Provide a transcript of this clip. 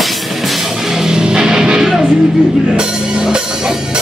Разъеби, блядь!